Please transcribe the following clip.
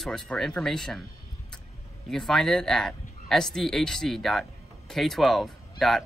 Source for information. You can find it at sdhc.k12.